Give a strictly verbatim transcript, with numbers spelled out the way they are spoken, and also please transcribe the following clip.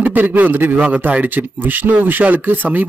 ரெண்டு பேருக்குமே வந்துட்டு விவாகரத்து ஆயிடுச்சு. விஷ்ணு விஷாலுக்கு சமீப